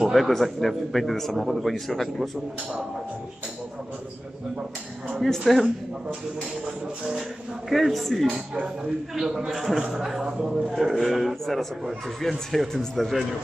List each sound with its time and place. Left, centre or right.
0.1 s a man's voice: centre
1.3 s a man's voice: centre
5.2 s a man's voice: centre
6.6 s music: centre
7.7 s a man's voice: centre